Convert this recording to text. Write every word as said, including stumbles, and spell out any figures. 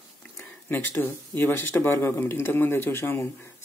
Next ఈ Vashishtha Bhargava committee ఇంతకుముందే చూసాము.